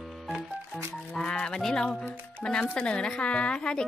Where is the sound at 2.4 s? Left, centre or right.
Centre.